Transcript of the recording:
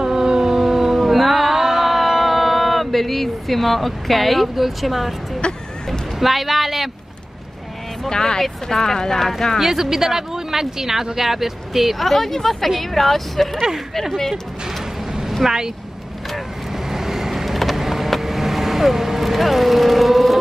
No, bellissimo, ok. I love Dolce Marti. Vai Vale. Io subito l'avevo immaginato che era per te. Ogni volta che Yves Rocher per me. Vai. Oh.